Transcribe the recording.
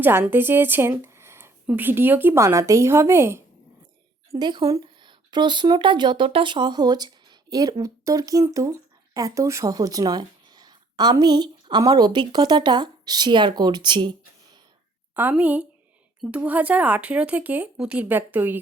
জানতে চেয়েছেন ভিডিও কি বানাতেই হবে? দেখুন, প্রশ্নটা যতটা সহজ এর উত্তর কিন্তু এত সহজ নয়। আমি আমার অভিজ্ঞতাটা শেয়ার করছি। আমি 2018 থেকে পুঁতির ব্যাগ তৈরি।